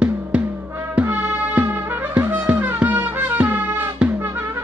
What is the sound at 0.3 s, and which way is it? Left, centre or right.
Music, centre.